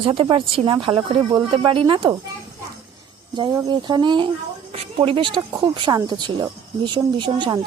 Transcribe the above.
বোঝাতে পারছি না, ভালো করে বলতে পারি না তো। যাই হোক, এখানে পরিবেশটা খুব শান্ত ছিল, ভীষণ ভীষণ শান্ত।